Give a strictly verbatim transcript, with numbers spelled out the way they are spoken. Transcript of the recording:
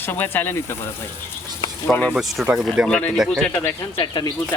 সবাই চাইলে নিতে পারে ভাই। তলার বৈশিষ্ট্যটাকে যদি আমরা একটু দেখাই। নিপুল চারটা দেখেন, চারটা নিপুল।